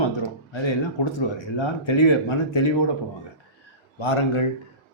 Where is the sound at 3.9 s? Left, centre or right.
Left.